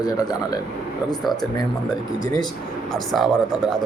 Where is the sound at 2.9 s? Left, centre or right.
Centre.